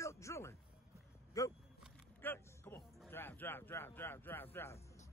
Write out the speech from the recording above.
Drilling. Go. Go. Come on. Drive, drive, drive, drive, drive, drive.